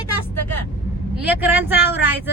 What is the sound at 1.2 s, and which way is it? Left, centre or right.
Speech, centre.